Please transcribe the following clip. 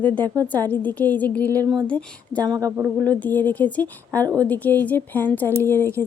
দেখো চারিদিকে এই যে গ্রিলের মধ্যে জামা কাপড়গুলো দিয়ে রেখেছি, আর ওদিকে এই যে ফ্যান চালিয়ে রেখেছি।